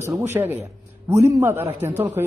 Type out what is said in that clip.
Lagu sheegaya weli maad aragteen tolka.